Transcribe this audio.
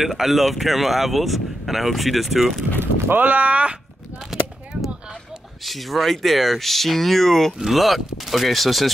I love caramel apples, and I hope she does too. Hola! Got me a caramel apple. She's right there. She knew. Look. Since